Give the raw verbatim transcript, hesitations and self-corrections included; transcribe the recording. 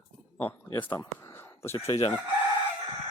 O, jest tam. To się przejdziemy.